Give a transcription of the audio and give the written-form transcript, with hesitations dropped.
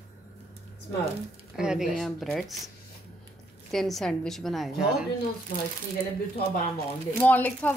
Smör. ایہہ ہیگیاں بریڈز، تن سینڈوچ بنائے جا رہے۔ Har du någon smörkniv eller du tar bara en vanlig? Vanlig.